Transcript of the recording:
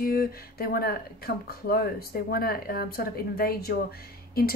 You. They want to come close. They want to sort of invade your